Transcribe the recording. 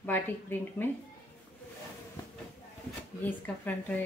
Batik print में। ये इसका फ्रंट।